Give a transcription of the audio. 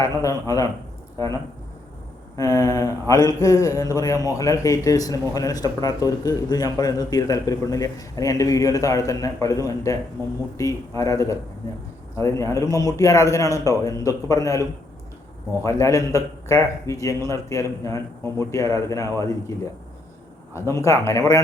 കാരണം അതാണ്. കാരണം ആളുകൾക്ക് എന്താ പറയുക, മോഹൻലാൽ ഹേറ്റേഴ്സിന്, മോഹൻലാൽ ഇഷ്ടപ്പെടാത്തവർക്ക് ഇത് ഞാൻ പറയുന്നത് തീരെ താല്പര്യപ്പെടുന്നില്ല. അല്ലെങ്കിൽ എന്റെ വീഡിയോന്റെ താഴെ തന്നെ പലരും എന്റെ മമ്മൂട്ടി ആരാധകർ, അതായത് ഞാനൊരു മമ്മൂട്ടി ആരാധകനാണ് കേട്ടോ. എന്തൊക്കെ പറഞ്ഞാലും മോഹൻലാൽ എന്തൊക്കെ വിജയങ്ങൾ നടത്തിയാലും ഞാൻ മമ്മൂട്ടി ആരാധകനാവാതിരിക്കില്ല. അത് നമുക്ക് അങ്ങനെ പറയാൻ.